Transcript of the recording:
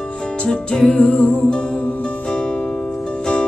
To do.